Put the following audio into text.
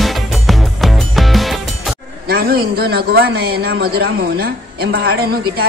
ನಾನು ಇಂದು ನಗುವ ನಯನ ಮಧುರ ಮೌನ ಎಂಬ ಹಾಡನ್ನು ಗಿಟಾರ್.